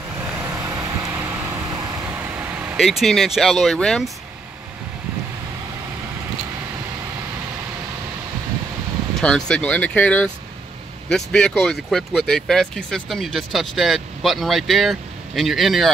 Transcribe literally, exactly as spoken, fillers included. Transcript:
eighteen inch alloy rims, turn signal indicators. This vehicle is equipped with a fast key system. You just touch that button right there and you're in your